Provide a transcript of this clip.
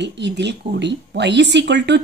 ഇതിൽ കൂടി y is equal to